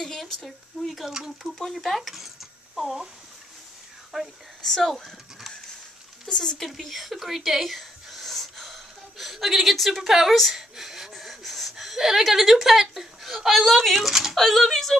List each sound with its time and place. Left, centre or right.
0.0 s speech: centre
0.8 s speech: centre
1.1 s speech: centre
1.5 s speech: centre
4.1 s speech: centre
4.6 s speech: centre
6.6 s speech: centre
10.5 s gasp: centre
11.7 s a sound: centre
12.2 s speech: centre
14.3 s speech: centre